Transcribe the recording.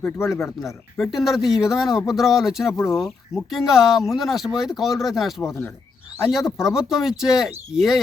పెట్టుబడులు పెడుతున్నారు. పెట్టిన తర్వాత ఈ విధమైన ఉపద్రవాలు వచ్చినప్పుడు ముఖ్యంగా ముందు నష్టపోయేది కౌలు రైతు నష్టపోతున్నాడు. అంచేత ప్రభుత్వం ఇచ్చే ఏ